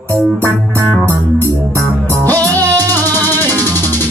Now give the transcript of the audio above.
Oh.